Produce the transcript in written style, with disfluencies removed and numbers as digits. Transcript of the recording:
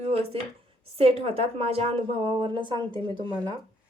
व्यवस्थित सेट होतात. माझ्या अनुभवावरनं सांगते मी तुम्हाला.